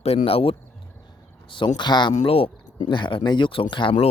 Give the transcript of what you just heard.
เป็นอาวุธ สงครามโลก ในยุคสงครามโลก